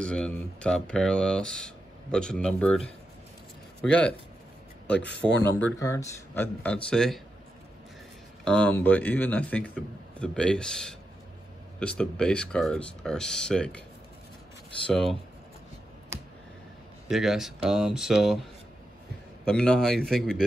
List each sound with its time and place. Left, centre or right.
0.0 s speech: centre
4.9 s speech: left
5.6 s speech: centre
8.5 s speech: centre
14.9 s speech: centre
17.1 s speech: centre
19.4 s speech: centre